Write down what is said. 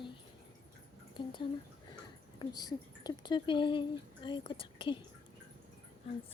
괜찮아. 그치, 쭈쭈비. 아이고, 착해. 알았어.